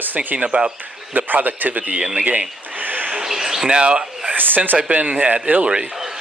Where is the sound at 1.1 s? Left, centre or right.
Right.